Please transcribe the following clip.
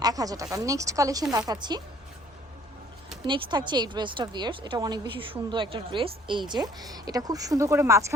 1000 টাকা। Next collection দেখাচ্ছি। Next থাকছে এই ড্রেসটা ভিউয়ার্স, এটা অনেক বেশি সুন্দর একটা ড্রেস। এই যে এটা খুব সুন্দর করে মাঝখানে।